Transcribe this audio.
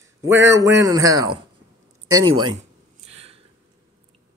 Where, when, and how. Anyway.